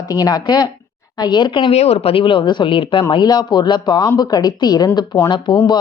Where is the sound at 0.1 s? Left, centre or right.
Left.